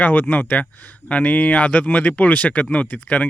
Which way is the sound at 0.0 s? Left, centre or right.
Left.